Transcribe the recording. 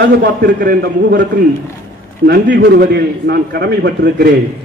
அழகு பார்த்திருக்கிற இந்த மூவருக்கும் நன்றி கூறுவதில் நான் கடமைப்பட்டிருக்கிறேன்.